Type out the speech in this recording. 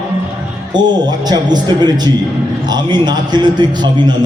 ও আচ্ছা, বুঝতে পেরেছি, আমি না খেলে তুই খাবি না।